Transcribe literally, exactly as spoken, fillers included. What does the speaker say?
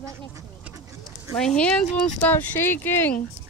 Right next to me. My hands won't stop shaking.